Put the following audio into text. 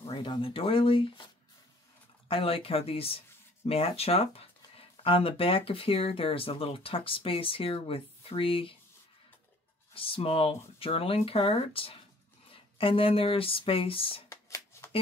Right on the doily. I like how these match up. On the back of here, there's a little tuck space here with three small journaling cards. And then there is space.